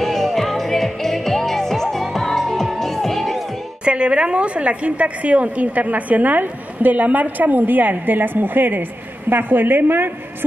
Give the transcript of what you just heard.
Celebramos la quinta acción internacional de la Marcha Mundial de las Mujeres bajo el lema.